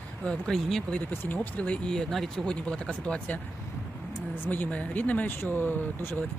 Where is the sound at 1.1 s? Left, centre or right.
Left.